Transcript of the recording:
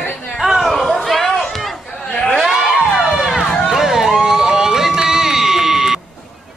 Goal, Olathe!